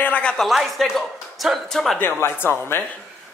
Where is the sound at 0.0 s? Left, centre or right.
Centre.